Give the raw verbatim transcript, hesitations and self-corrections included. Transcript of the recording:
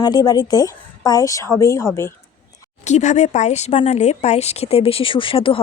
বাঙালি বাড়িতে পায়েস হবেই হবে। কিভাবে পায়েস বানালে পায়েস খেতে বেশি সুস্বাদু হবে?